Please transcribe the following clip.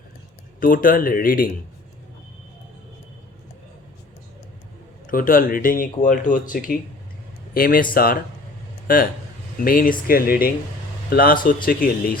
Total reading equal to হচ্ছে কি MSR, হ্যাঁ, main scale reading plus হচ্ছে কি।